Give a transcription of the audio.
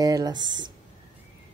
Elas.